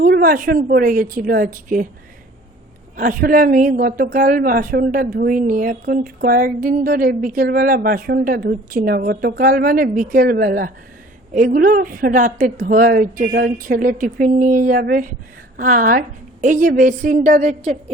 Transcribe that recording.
বাসন পড়ে গেছিলো আজকে। আসলে আমি গতকাল বাসনটা ধুইনি, এখন কয়েকদিন ধরে বিকেলবেলা বাসনটা ধুচ্ছি না। গতকাল মানে বিকেলবেলা, এগুলো রাতে ধোয়া হচ্ছে, কারণ ছেলে টিফিন নিয়ে যাবে। আর এই যে বেসিনটা দেখছেন,